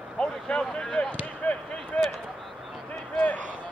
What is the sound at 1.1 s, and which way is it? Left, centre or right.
Basketball bounce, left.